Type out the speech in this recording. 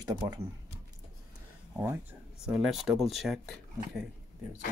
The bottom. All right, so let's double check. Okay, there's